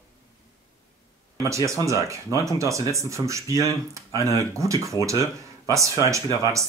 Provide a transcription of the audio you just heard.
Matthias Honsak, 9 Punkte aus den letzten 5 Spielen, eine gute Quote. Was für ein Spieler war das?